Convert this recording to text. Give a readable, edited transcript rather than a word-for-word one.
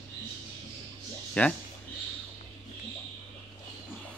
Gel.